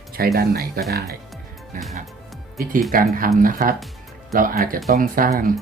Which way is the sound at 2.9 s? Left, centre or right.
Right.